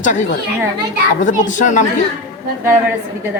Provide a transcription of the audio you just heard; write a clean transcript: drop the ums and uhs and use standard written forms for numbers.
চাকরি করে? হ্যাঁ। আপনাদের প্রতিষ্ঠানের নাম কি? গাড়াবাড়া।